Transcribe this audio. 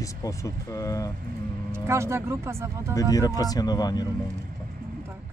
Sposób Każda grupa zawodowa byli represjonowani Rumuni. Tak. Tak.